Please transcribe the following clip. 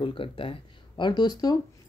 करता है। और दोस्तों,